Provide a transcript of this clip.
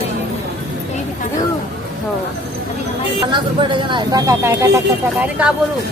हो. 50 रुपये डझन आहे. टाका, काय काय टाका, टाका. अरे का बोलू?